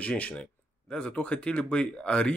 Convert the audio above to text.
Женщиной. Да, зато хотели бы.